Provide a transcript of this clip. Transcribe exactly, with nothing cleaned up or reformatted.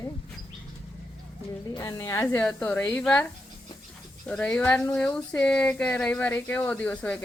Ready. અને આજે હતો રવિવાર, તો રવિવારનું એવું છે કે રવિવાર એક એવો દિવસ હોય કે.